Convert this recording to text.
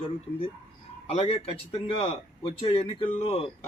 జరుగుతుంది. అలాగే ఖచ్చితంగా వచ్చే ఎన్నికల్లో.